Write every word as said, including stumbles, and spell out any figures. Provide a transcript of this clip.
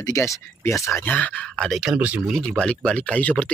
Jadi guys, biasanya ada ikan bersembunyi di balik-balik kayu seperti